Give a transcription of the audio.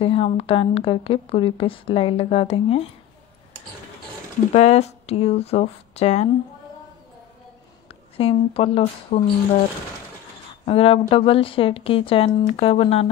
हम टर्न करके पूरी पे सिलाई लगा देंगे। Best use of chain, simple और सुंदर। अगर आप डबल शेड की चैन का बनाना।